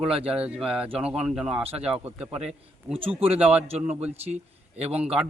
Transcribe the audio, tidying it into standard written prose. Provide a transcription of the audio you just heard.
জনগণ যেন আসা যাওয়া করতে পারে উঁচু করে দেওয়ার জন্য বলছি এবং গার্ড।